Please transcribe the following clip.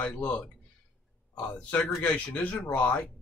Look, segregation isn't right.